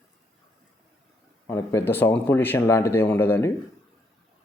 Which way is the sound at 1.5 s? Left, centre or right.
Centre.